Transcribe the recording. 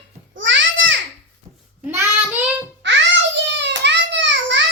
Lana. Nane. Hayır, Ana.